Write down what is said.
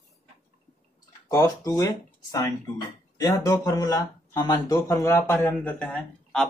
Cos 2a sin 2a। यह दो formula हम आज दो फार्मूला पर हम देते हैं। आप।